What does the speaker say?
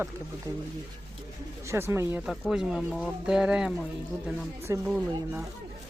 Буде їти. Зараз ми її так візьмемо, обдеремо, і буде нам цибулина.